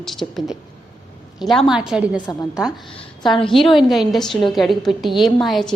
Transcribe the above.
చెప్పింది. ఇలా మాట్లాడిన సమంత తాను హీరోయిన్గా ఇండస్ట్రీలోకి అడుగుపెట్టి ఏం మాయ.